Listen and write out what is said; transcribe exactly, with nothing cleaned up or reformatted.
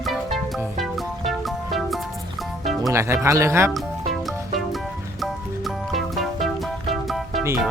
อืม โอ้ยหลายสายพันธุ์เลยครับ นี่